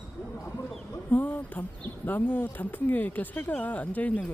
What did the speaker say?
나무 단풍에 이렇게 새가 앉아있는 거.